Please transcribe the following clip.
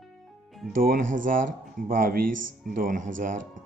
2022-2000.